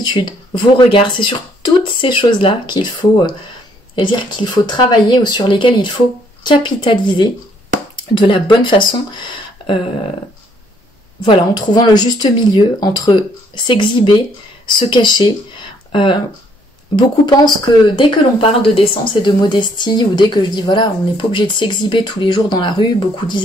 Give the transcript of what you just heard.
Vos regards, c'est sur toutes ces choses-là qu'il faut, dire qu'il faut travailler ou sur lesquelles il faut capitaliser de la bonne façon. Voilà, en trouvant le juste milieu entre s'exhiber, se cacher. Beaucoup pensent que dès que l'on parle de décence et de modestie, ou dès que je dis voilà, on n'est pas obligé de s'exhiber tous les jours dans la rue, beaucoup disent